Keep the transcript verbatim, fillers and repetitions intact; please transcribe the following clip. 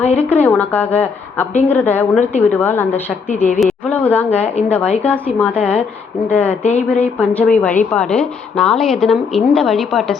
நான் இருக்கிறேன் உனக்காக அப்படிங்கிறத உணர்த்தி விடுவாள் அந்த சக்தி தேவி. இவ்வளவுதாங்க இந்த வைகாசி மாத இந்த தேய்பிறை பஞ்சமி வழிபாடு. நாளைய தினம் இந்த வழிபாட்டை.